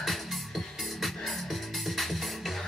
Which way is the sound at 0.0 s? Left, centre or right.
Centre.